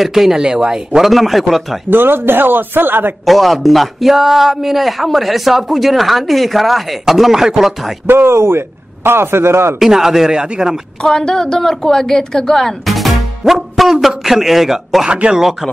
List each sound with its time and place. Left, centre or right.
0.0 s speech: centre
1.0 s a man's voice: centre
1.9 s speech: right
3.3 s a man's voice: centre
8.1 s a man's voice: right
9.8 s speech: centre
11.0 s a woman's voice: centre
15.0 s speech: right